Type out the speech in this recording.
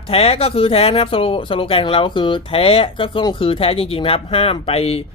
แท้ก็คือแท้นะครับสโลแกนของเราก็คือแท้ก็ต้องคือแท้จริงๆนะครับ ห้ามไป